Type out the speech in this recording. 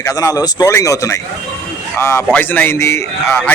కథనాలు స్క్రోలింగ్ అవుతున్నాయి. పాయిజన్ అయింది.